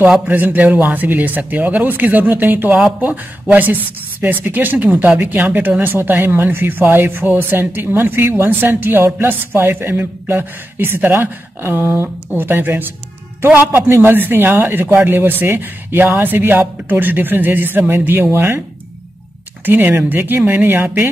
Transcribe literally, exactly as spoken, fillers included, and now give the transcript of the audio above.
तो आप present level वहां से भी ले सकते हो। अगर उसकी जरूरत नहीं तो आप वैसे स्पेसिफिकेशन के मुताबिक यहाँ पे टॉलरेंस होता है मनफी फाइव सेंटी, मनफी वन सेंटी और plus five M M plus इसी तरह आ, होता है फ्रेंड्स। तो आप अपनी मर्जी से यहाँ रिक्वायर्ड लेवल से यहाँ से भी आप टोटल डिफरेंस है जिस तरह मैंने दिया हुआ है तीन एम एम। देखिए मैंने यहाँ पे।